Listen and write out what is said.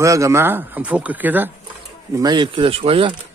يا جماعة هنفك كده، نميل كده شوية.